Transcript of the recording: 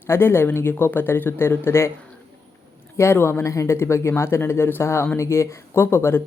ಅದೆಲ್ಲ ಇವನಿಗೆ ಕೋಪ ತರಿಸುತ್ತಾ ಇರುತ್ತದೆ. ಯಾರು ಅವನ ಹೆಂಡತಿ ಬಗ್ಗೆ ಮಾತನಾಡಿದರೂ ಸಹ ಅವನಿಗೆ ಕೋಪ ಬರುತ್ತದೆ.